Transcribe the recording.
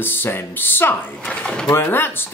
The same side. When that's